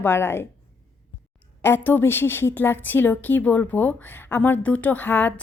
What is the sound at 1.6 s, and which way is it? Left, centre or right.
A woman's voice, left.